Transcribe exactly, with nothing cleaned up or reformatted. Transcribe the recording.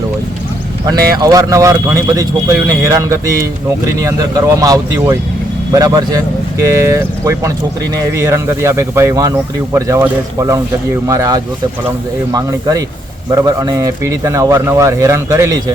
હોય અને અવારનવાર ઘણી બધી છોકરીઓને હેરાનગતિ નોકરીની અંદર કરવામાં આવતી હોય, બરાબર છે, કે કોઈ પણ છોકરીને એવી હેરાનગતિ આપે કે ભાઈ, વાં નોકરી ઉપર જવા દે, ફલાણું જગ્યાએ મારે આ જોશે, ફલાણું, એવી માંગણી કરી, બરાબર, અને પીડિતાને અવારનવાર હેરાન કરેલી છે.